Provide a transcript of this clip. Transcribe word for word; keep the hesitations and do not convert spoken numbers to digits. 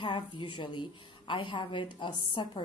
Have usually, I have it a separate.